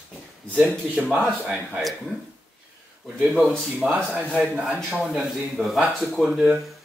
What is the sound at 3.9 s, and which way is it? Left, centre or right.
Speech, centre.